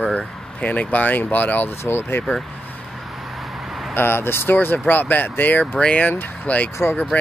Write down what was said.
Panic buying and bought all the toilet paper. The stores have brought back their brand, like Kroger brand.